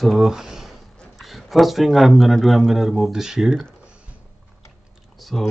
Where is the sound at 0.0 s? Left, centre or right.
Centre.